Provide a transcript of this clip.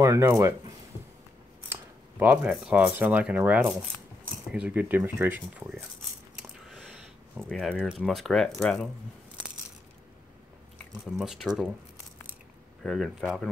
Want to know what bobcat claws sound like in a rattle? Here's a good demonstration for you. What we have here is a muskrat rattle with a musk turtle, peregrine falcon.